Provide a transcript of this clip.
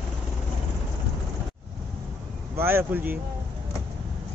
Bye Aful ji.